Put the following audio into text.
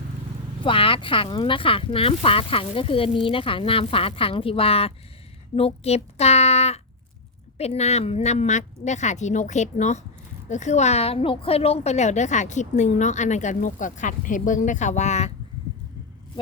ฝาถังนะคะ น้ำฝาถังก็คืออันนี้นะคะ น้ำฝาถังที่ว่านกเก็บกา เป็นน้ำหมักเด้อค่ะ ที่นกเฮ็ดเนาะก็คือว่านกเคยลงไปแล้วเด้อค่ะ คลิปหนึ่งเนาะอันนั้นก็นกก็คัดให้เบิ่งเด้อค่ะว่า